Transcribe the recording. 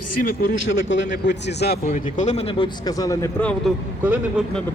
Всі ми порушили коли-небудь ці заповіді, коли ми-небудь сказали неправду, коли-небудь ми